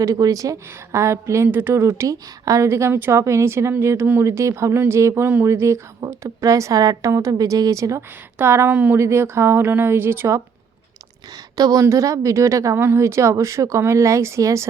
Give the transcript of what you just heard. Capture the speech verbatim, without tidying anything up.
করেছে আর প্লেন দুটো রুটি। আর ওদিকে আমি চপ এনেছিলাম, যেহেতু মুড়ি দিয়ে ভাবলাম যেয়ে পরে মুড়ি দিয়ে খাবো। তো প্রায় সাড়ে আটটা মতো বেজে গেছিলো, তো আর আমার মুড়ি দিয়ে খাওয়া হলো না, ওই যে চপ। তো বন্ধুরা, ভিডিওটা কেমন হয়েছে অবশ্যই comment, like, share.